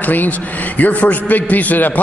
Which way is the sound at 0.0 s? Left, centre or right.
Left.